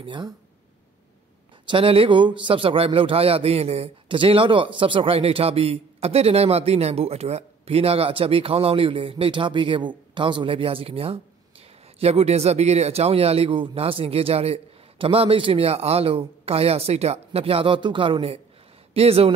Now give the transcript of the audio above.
ခင်ဗျာ။ Channel လေးကို Subscribe မလုပ်ထားရသေးရင်လည်းတစ်ချိန်လောက်တော့ Subscribe နှိပ်ထားပြီးအသစ်တင်တိုင်းမှာသိနိုင်ဖို့အတွက်ဘေးနားကအချက်ပေးခေါင်းလောင်းလေးကိုလည်းနှိပ်ထားပေးခဲ့ဖို့တောင်းဆိုလိုက်ပါရစေခင်ဗျာ။ယခုတင်ဆက်ပေးခဲ့တဲ့အကြောင်းအရာလေးကိုနားဆင်ခဲ့ကြတဲ့ဓမ္မမိတ်ဆွေများအားလုံးကာယစိတ်ဓာတ်နှစ်ဖြာသောဒုက္ခတို့နဲ့ပြည့်စုံ။